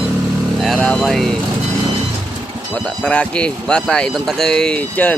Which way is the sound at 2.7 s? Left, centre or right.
Centre.